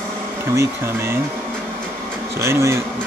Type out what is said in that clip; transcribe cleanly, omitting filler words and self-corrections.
Can we come in? So anyway,